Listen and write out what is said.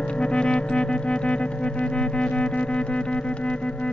(no speech)